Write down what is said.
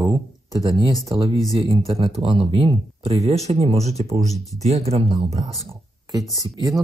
Teda nie z televízie, internetu a novín? Pri riešení môžete použiť diagram na obrázku. Keď si